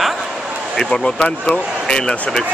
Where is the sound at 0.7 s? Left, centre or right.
Centre.